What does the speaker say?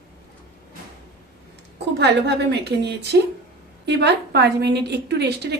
খুব ভালোভাবে মেখে নিয়েছি। এবার 5 মিনিট একটু রেস্টে।